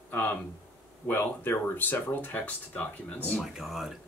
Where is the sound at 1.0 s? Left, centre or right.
Left.